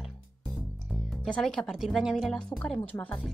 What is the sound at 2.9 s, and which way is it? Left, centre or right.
Speech, left.